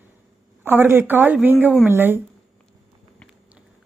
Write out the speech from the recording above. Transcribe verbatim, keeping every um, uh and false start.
அவர்கள் கால் வீங்கவுமில்லை.